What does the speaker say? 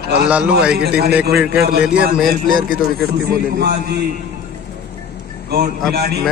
और लालू भाई की टीम ने एक विकेट ले लिया, मेन प्लेयर की जो विकेट थी वो ले ली। अब।